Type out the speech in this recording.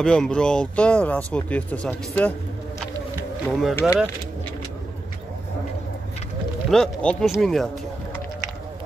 Объем 1.6, расход 7-8 ta. Nomerlari. Buni 60 ming deyapti.